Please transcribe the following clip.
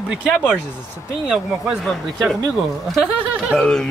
Briquear, Borges? Você tem alguma coisa pra briquear comigo?